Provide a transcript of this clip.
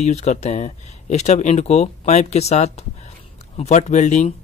Use करते हैं। Stub and को पाइप के साथ बट वेल्डिंग।